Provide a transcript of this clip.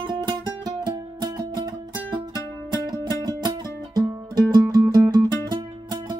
(no speech)